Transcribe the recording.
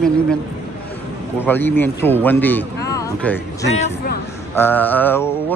Kurwa, 里面 tu, Wendy. Okej, dzięki.